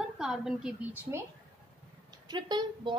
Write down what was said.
Carbon के बीच में triple bond.